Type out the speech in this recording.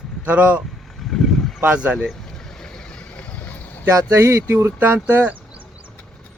ठराव पास झाले. त्याचाही इतिवृत्तांत.